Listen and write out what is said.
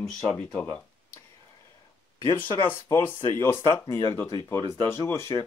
Msza Witowa. Pierwszy raz w Polsce i ostatni jak do tej pory zdarzyło się,